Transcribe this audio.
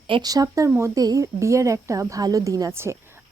এক সপ্তাহের মধ্যেই বিয়ের একটা ভালো দিন আছে।